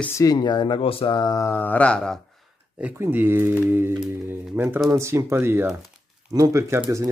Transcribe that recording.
Segna è una cosa rara e quindi mi è entrato in simpatia, non perché abbia segnato.